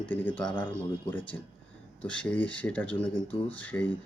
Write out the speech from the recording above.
তিনি কিন্তু RRR movie করেছেন। তো সেটার জন্য কিন্তু সেই।